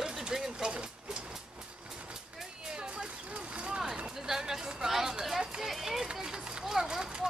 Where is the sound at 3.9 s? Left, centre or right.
Centre.